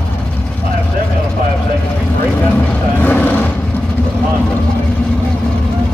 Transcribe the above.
570 on a 572 breakout big time. Honda.